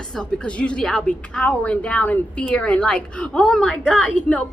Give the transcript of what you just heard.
Myself, because usually I'll be cowering down in fear and like, oh my God, you know,